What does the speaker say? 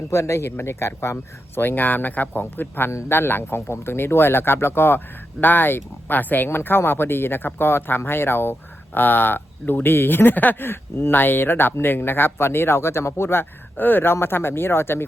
พื่อนๆได้เห็นบรรยากาศความสวยงามนะครับของพืชพันธุ์ด้านหลังของผมตรงนี้ด้วยแล้วครับ แล้วก็ได้แสงมันเข้ามาพอดีนะครับ ก็ทำให้เรา ดูดี ในระดับหนึ่งนะครับ ตอนนี้เราก็จะมาพูดว่า เออเรามาทำแบบนี้เราจะมี